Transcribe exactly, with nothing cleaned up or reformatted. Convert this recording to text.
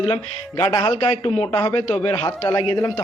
দিলাম। গাটা হালকা একটু মোটা হবে, তো এবার হাতটা লাগিয়ে দিলাম। তো।